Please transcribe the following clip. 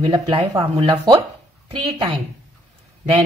Will apply formula for 3 times. Then